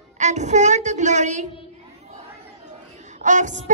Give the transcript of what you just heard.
And for the glory of